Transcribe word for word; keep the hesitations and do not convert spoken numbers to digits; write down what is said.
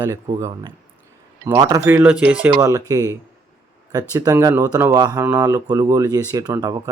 ఎక్కువగా ఉన్నాయి. మోటార్ ఫీల్డ్లో చేసే వాళ్ళకి ఖచ్చితంగా నూతన వాహనాలు కొనుగోలు చేసేటువంటి అవకాశం.